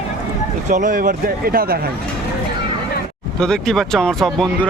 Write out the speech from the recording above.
তো চলো এবার এটা দেখাই। তো দেখতেই পাচ্ছ আমার সব বন্ধুরা।